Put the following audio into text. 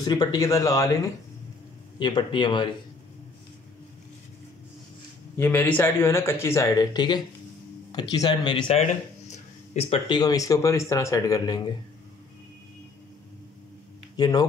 दूसरी पट्टी के साथ लगा लेंगे। ये पट्टी हमारी, ये मेरी साइड जो है ना कच्ची साइड है, ठीक है, कच्ची साइड मेरी साइड है। इस पट्टी को हम इसके ऊपर इस तरह सेट कर लेंगे। ये 9।